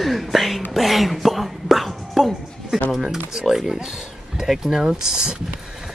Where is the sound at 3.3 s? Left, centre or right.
Centre.